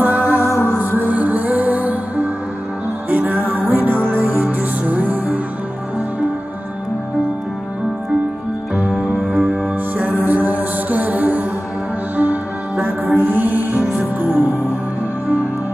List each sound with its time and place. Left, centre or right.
0.0 s music: right
8.7 s music: centre
9.9 s music: right